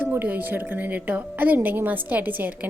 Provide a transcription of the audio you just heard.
കൂടി ഒഴിച്ചു കൊടുക്കുന്നുണ്ട് കേട്ടോ. അതുണ്ടെങ്കിൽ മസ്റ്റായിട്ട് ചേർക്കണം.